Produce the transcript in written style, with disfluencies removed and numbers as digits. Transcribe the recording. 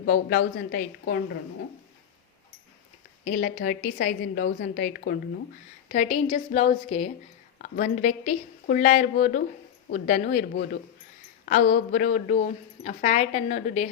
Blouse ಅಂತ ಇಟ್ಕೊಂಡ್ರು, ಇಲ್ಲ 30 ಸೈಜಿನ blouse ಅಂತ ಇಟ್ಕೊಂಡ್ರು, 30 ಇಂಚಸ್ ಬ್ಲೌಸ್ಗೆ ಒಂದು ವ್ಯಕ್ತಿ ಕುಳ್ಳ ಇರ್ಬೋದು, ಉದ್ದನೂ ಇರ್ಬೋದು. ಆ ಒಬ್ಬರದ್ದು ಫ್ಯಾಟ್ ಅನ್ನೋದು ದೇಹ.